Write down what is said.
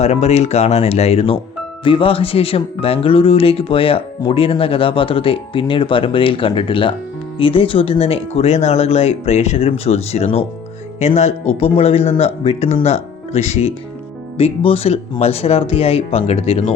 പരമ്പരയിൽ കാണാനില്ലായിരുന്നു. വിവാഹശേഷം ബംഗളൂരുവിലേക്ക് പോയ മുടിയൻ എന്ന കഥാപാത്രത്തെ പിന്നീട് പരമ്പരയിൽ കണ്ടിട്ടില്ല. ഇതേ ചോദ്യം തന്നെ കുറേ നാളുകളായി പ്രേക്ഷകരും ചോദിച്ചിരുന്നു. എന്നാൽ ഉപ്പുമുളവിൽ നിന്ന് വിട്ടുനിന്ന ഋഷി ബിഗ് ബോസിൽ മത്സരാർത്ഥിയായി പങ്കെടുത്തിരുന്നു.